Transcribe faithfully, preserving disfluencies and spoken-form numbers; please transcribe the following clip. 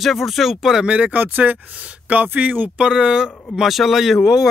छः फुट से ऊपर है, मेरे कद से काफ़ी ऊपर माशाल्लाह ये हुआ हुआ।